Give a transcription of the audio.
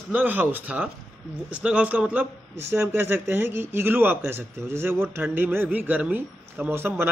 Snug house था, snug house का मतलब इससे हम कह सकते हैं कि इग्लू आप कह सकते हो, जैसे वो ठंडी में भी गर्मी का मौसम बना।